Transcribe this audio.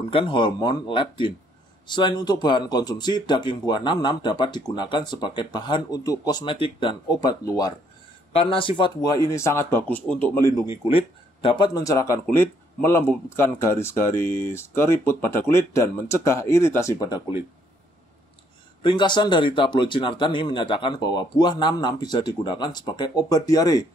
Menurunkan hormon leptin. Selain untuk bahan konsumsi, daging buah nam-nam dapat digunakan sebagai bahan untuk kosmetik dan obat luar. Karena sifat buah ini sangat bagus untuk melindungi kulit, dapat mencerahkan kulit, melembutkan garis-garis keriput pada kulit, dan mencegah iritasi pada kulit. Ringkasan dari tabloid Sinar Tani menyatakan bahwa buah nam-nam bisa digunakan sebagai obat diare.